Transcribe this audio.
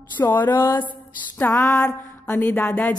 ચોરસ, સ્ટાર અને દાદાજી.